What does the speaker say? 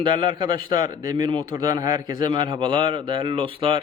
Değerli arkadaşlar, Demir Motor'dan herkese merhabalar. Değerli dostlar.